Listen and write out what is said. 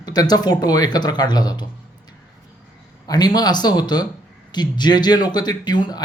त्यांचा फोटो एकत्र काढला जातो. आणि मग असं होतं की जे जे लोक ते ट्यून.